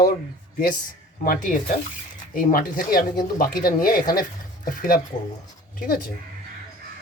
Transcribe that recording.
ওর base মাটি এটা, এই মাটি থেকেই আমি কিন্তু বাকিটা নিয়ে এখানে ফিল আপ করবো, ঠিক আছে।